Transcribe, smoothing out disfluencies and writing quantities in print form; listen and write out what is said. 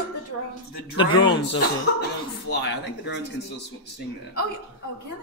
The drones. The drones, okay. Won't fly. I think the drones can still sting though. Oh, yeah. Oh, can